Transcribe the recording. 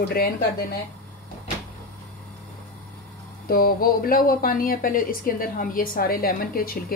Drain कर देना है। तो वो उबला हुआ पानी है, पहले इसके अंदर हम ये सारे लेमन के छिलके।